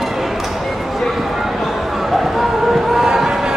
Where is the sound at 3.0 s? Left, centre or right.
Centre.